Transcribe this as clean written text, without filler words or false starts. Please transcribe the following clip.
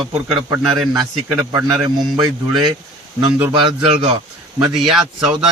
सोलापूरकडे पडणार आहे, नाशिककडे पडणार आहे, मुंबई, धुळे, नंदुरबार, जळगाव मध्ये या 14.